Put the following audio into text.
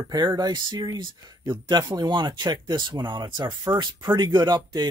Paradise series, you'll definitely want to check this one out. It's our first pretty good update.